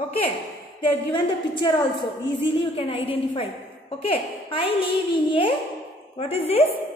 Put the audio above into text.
Okay, they have given the picture also. Easily you can identify. Okay, I live in a, what is this?